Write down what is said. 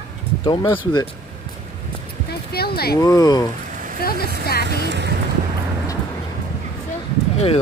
Don't mess with it. I feel it. Whoa. Feel this, Daddy. Feel Hey.